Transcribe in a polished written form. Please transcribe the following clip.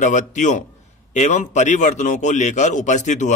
प्रवृत्तियों एवं परिवर्तनों को लेकर उपस्थित हुआ।